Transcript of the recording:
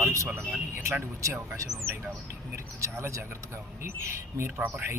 Polyps వల్ల కానీ ఎట్లాంటివి వచ్చే అవకాశాలు ఉంటాయి. కాబట్టి మీరు చాలా జాగ్రత్తగా ఉండి మీరు ప్రాపర్.